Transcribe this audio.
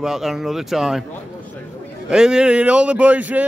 About that another time. Hey there, all the boys here.